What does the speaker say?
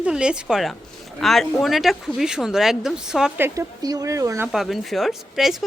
Less করা। আর ওড়নাটা খুবই সুন্দর, একদম সফট একটা পিওরের ওড়না পাবেন ভিউয়ার্স। প্রাইস।